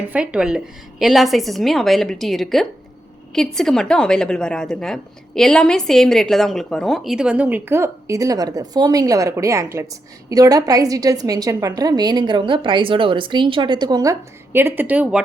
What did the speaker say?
5, 12 எல்லா சைஸஸுமே அவைலபிலிட்டி இருக்குது. கிட்ஸுக்கு மட்டும் அவைலபிள் வராதுங்க. எல்லாமே சேம் ரேட்டில் தான் உங்களுக்கு வரும். இது வந்து உங்களுக்கு இதில் வருது, ஃபோமிங்கில் வரக்கூடிய ஆங்க்லெட்ஸ். இதோட price details mention பண்ணுறேன். வேணுங்கிறவங்க ப்ரைஸோட ஒரு ஸ்க்ரீன்ஷாட் எடுத்துக்கோங்க. எடுத்துகிட்டு.